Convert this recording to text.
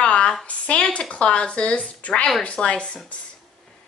Santa Claus's driver's license.